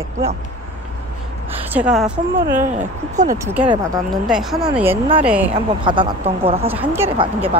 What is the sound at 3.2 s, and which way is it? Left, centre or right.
Speech, right.